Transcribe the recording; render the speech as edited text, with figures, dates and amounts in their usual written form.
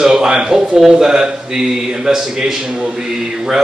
So I'm hopeful that the investigation will be